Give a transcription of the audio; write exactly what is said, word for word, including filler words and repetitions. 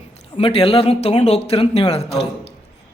But ಎಲ್ಲರನ್ನೂ ತೊಗೊಂಡು ಹೋಗ್ತೀರಂತ ನೀವು ಹೇಳತ್ತೀರಿ. ಹೌದು.